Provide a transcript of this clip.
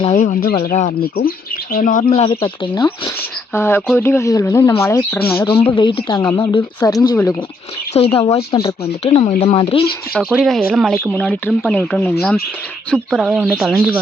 நல்லாவே வந்து வளர ஆரம்பிக்கும். நார்மலாகவே பார்த்துட்டிங்கன்னா கொடி வகைகள் வந்து இந்த மழை படுறதுனால ரொம்ப வெயிட்டு தாங்காமல் அப்படியே சரிஞ்சு விழுகும். ஸோ இதை அவாய்ட் பண்ணுறதுக்கு வந்துட்டு நம்ம இந்த மாதிரி கொடி வகைகளை மழைக்கு முன்னாடி ட்ரிம் பண்ணி விட்டோம்னு வைங்களேன், சூப்பராகவே வந்து தழைஞ்சு.